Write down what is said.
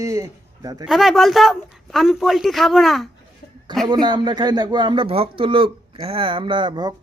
দাদা। হ্যাঁ ভাই বলতো, আমি পোলট্রি খাবো না। খাবো না, আমরা খাই না গো, আমরা ভক্ত লোক। হ্যাঁ, আমরা ভক্ত।